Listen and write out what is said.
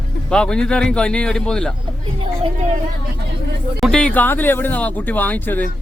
വാ കുഞ്ഞിത്ത് ഇറങ്ങിക്കോ, ഇനി എവിടെയും പോകുന്നില്ല. കുട്ടി കാതിൽ എവിടുന്നാ കുട്ടി വാങ്ങിച്ചത്?